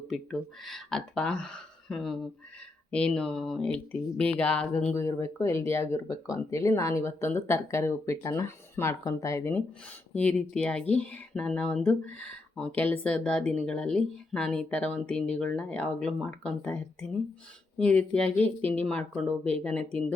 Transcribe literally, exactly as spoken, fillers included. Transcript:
ಉಪ್ಪಿಟ್ಟು ಅಥವಾ ಏನು ಹೇಳ್ತೀವಿ, ಬೇಗ ಆಗಂಗೂ ಇರಬೇಕು, ಹೆಲ್ದಿಯಾಗಿರಬೇಕು ಅಂತೇಳಿ ನಾನು ಇವತ್ತೊಂದು ತರಕಾರಿ ಉಪ್ಪಿಟ್ಟನ್ನು ಮಾಡ್ಕೊತಾ ಇದ್ದೀನಿ. ಈ ರೀತಿಯಾಗಿ ನನ್ನ ಒಂದು ಕೆಲಸದ ದಿನಗಳಲ್ಲಿ ನಾನು ಈ ಥರ ಒಂದು ತಿಂಡಿಗಳನ್ನ ಯಾವಾಗಲೂ ಮಾಡ್ಕೊತಾ ಇರ್ತೀನಿ. ಈ ರೀತಿಯಾಗಿ ತಿಂಡಿ ಮಾಡಿಕೊಂಡು ಬೇಗನೆ ತಿಂದು.